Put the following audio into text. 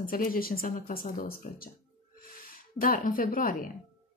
Înțelegeți ce înseamnă clasa a 12-a. Dar în februarie,